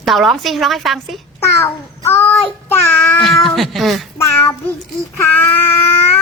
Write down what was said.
เต่าร้องสิร้องให้ฟังสิ เต่าอ้อยเต่า เออ เต่าบิกีขาว